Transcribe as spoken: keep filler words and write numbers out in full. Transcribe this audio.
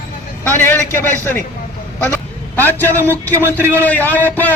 ನಾನು ಹೇಳಲಿಕ್ಕೆ ಬಯಸ್ತೇನೆ. ಒಂದು ರಾಜ್ಯದ ಮುಖ್ಯಮಂತ್ರಿಗಳು ಯಾವೊಬ್ಬ.